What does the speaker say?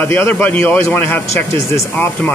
The other button you always want to have checked is this optimize.